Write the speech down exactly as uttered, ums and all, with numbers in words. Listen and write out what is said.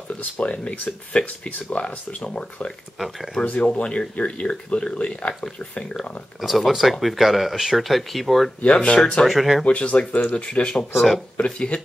The display and makes it fixed piece of glass. There's no more click. Okay. Whereas the old one, your your ear could literally act like your finger on a. On a And so it looks like we've got a, a SureType keyboard. Yep, in the portrait here, which is like the, the traditional Pearl. So, but if you hit